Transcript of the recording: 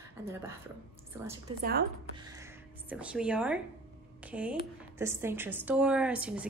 And then a bathroom. So let's check this out. So here we are. Okay, this is the entrance door. As soon as you